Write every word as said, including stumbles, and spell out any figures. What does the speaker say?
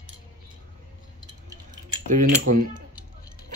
Este viene con.